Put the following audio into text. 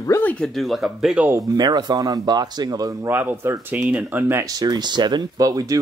Really could do like a big old marathon unboxing of Unrivaled 13 and Unmatched Series 7, but we do